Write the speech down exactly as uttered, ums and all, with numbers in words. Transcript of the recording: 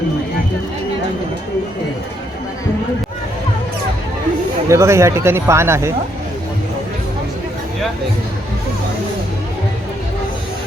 हे बघा, ह्या ठिकाणी पान आहे.